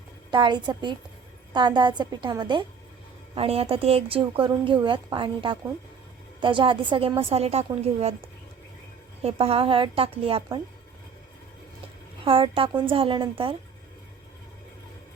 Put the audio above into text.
डाळीचं पीठ तांदळाचं पिठामध्ये आणि आता ती एक जीव करून घेऊयात पाणी टाकून. त्याच्या आधी सगळे मसाले टाकून घेऊयात. हे पहा, हळद टाकली आपण. हळद टाकून झाल्यानंतर.